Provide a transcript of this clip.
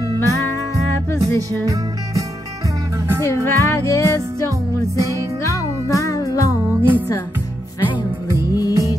My position. If I get stoned, sing all night long, it's a family.